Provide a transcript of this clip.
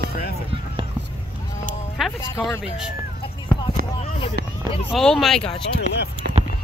Traffic. Traffic's garbage. Oh my gosh. On your left.